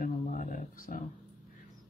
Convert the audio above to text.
Done a lot of, so.